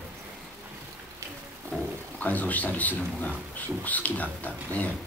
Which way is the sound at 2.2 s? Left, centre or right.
Left.